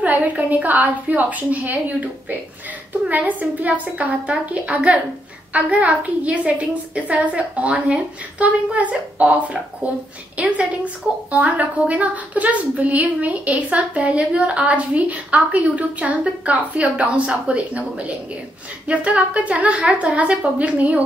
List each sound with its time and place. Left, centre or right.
0.0 s a woman's voice: right